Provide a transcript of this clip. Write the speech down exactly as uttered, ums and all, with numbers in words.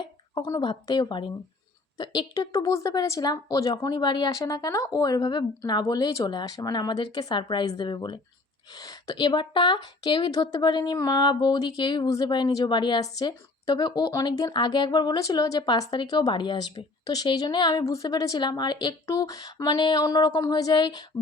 কখনো ভাবতেইও পারিনি। তো একটু একটু বুঝতে পেরেছিলাম, ও যখনই বাড়ি আসে না কেন ও এভাবে না বলেই চলে আসে, মানে আমাদেরকে সারপ্রাইজ দেবে বলে। তো এবারটা কেউই ধরতে পারেনি, মা বৌদি কেউই বুঝতে পারেনি যে ও বাড়ি আসছে। তবে ও অনেক দিন আগে একবার বলেছিল যে পাঁচ তারিখে ও বাড়ি আসবে, তো সেই জন্যই আমি বুঝতে পেরেছিলাম। আর একটু মানে অন্যরকম হয়ে যায়।